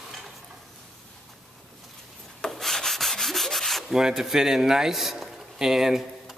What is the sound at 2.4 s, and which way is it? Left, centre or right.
Rub, centre.